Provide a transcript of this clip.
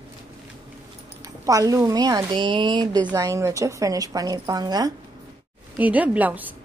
பல்லுவுமே அதே டிசைன் வச்சு ஃபினிஷ் பண்ணியிருப்பாங்க. இது ப்ளவுஸ்.